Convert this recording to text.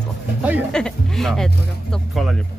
Pa je. Da. Eto ga, top. Hvala lijepo.